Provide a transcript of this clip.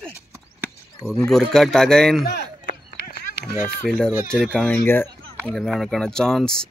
இங்கே ஒரு cut again. அங்கே ஃபீல்டர் வச்சிருக்காங்க. இங்கே ரனுக்கான சான்ஸ்.